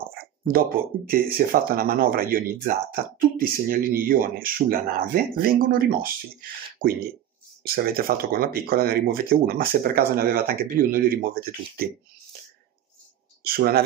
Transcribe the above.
Dopo che si è fatta una manovra ionizzata, tutti i segnalini ione sulla nave vengono rimossi. Quindi se avete fatto con la piccola ne rimuovete uno, ma se per caso ne avevate anche più di uno li rimuovete tutti. Sulla nave